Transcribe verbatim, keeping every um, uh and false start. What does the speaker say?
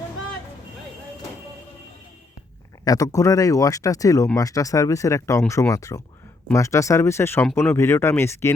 এতক্ষণের এই ওয়াশটা ছিল মাস্টার সার্ভিসের একটা অংশ মাত্র। মাস্টার সার্ভিসের সম্পূর্ণ ভিডিওটা আমি স্ক্রিন।